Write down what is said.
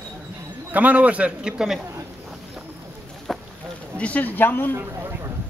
Come on over, sir. Keep coming. This is jamun.